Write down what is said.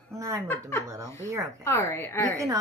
I moved them a little, but you're okay. All right, all right. You can.